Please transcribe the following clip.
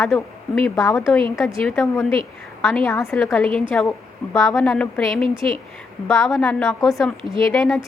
కాదు, మీ బావతో ఇంకా జీవితం ఉంది అని ఆశలు కలిగించావు. బావ నన్ను ప్రేమించి బావ నన్ను నా కోసం ఏదైనా.